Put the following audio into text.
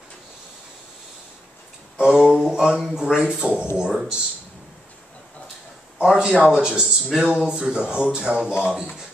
Oh, ungrateful hordes. Archaeologists mill through the hotel lobby.